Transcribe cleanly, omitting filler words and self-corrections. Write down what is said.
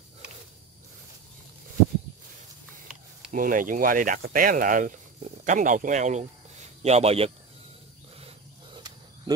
Mương này chuyển qua đây đặt té là cắm đầu xuống ao luôn, do bờ giật.